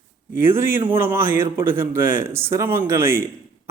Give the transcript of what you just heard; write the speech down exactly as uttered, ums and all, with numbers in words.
எதிரியின் மூலமாக ஏற்படுகின்ற சிரமங்களை.